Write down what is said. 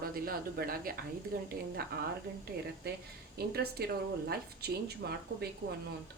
ಕೊಡೋದಿಲ್ಲ. ಅದು ಬೆಳಗ್ಗೆ 5 ಗಂಟೆಯಿಂದ 6 ಗಂಟೆ ಇರುತ್ತೆ. ಇಂಟ್ರೆಸ್ಟ್ ಇರೋರು, ಲೈಫ್ ಚೇಂಜ್ ಮಾಡ್ಕೋಬೇಕು ಅನ್ನುವಂಥವ್ರು.